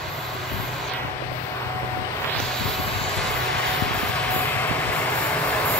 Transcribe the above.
(no speech)